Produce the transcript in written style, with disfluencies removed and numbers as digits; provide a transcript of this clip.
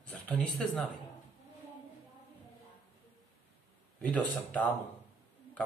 Zar to niste znali? Video sam tamu.